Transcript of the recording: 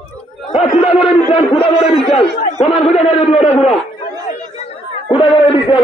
Kuda gore bijan, kuda gore bijan. Soman kuda gore diyo kuda. Kuda gore bijan.